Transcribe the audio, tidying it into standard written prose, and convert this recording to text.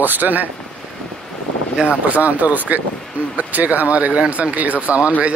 Boston है, जहाँ प्रशांत और उसके बच्चे का, हमारे ग्रैंडसन के लिए सब सामान भेजा।